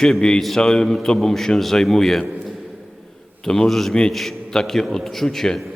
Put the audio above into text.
Ciebie i całym Tobą się zajmuje, to możesz mieć takie odczucie.